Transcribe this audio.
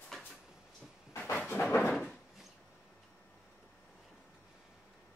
(no speech)